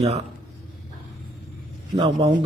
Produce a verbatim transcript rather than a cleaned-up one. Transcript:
ညနောက်ပေါင်း။